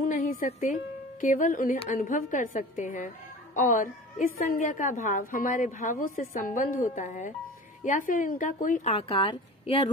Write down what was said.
नहीं सकते, केवल उन्हें अनुभव कर सकते हैं। और इस संज्ञा का भाव हमारे भावों से संबंध होता है या फिर इनका कोई आकार या।